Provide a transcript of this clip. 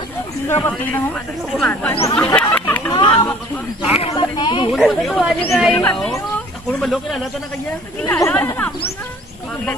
Ako naman, kilala ta na kaya. Kilala na mo na.